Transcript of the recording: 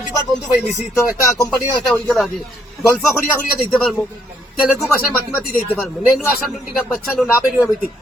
YouTuber বন্ধু পাইলিছি, তো একটা কোম্পানি একটা হয়ে গেল আগে গল্প করিয়া করিয়া যাইতে পারবো, তেলেগু ভাষায় মাতি মাতি যাইতে পারবো। నేను আসাম నుండి నాకు వచ్చాను, నా పేరు ఏమిటి?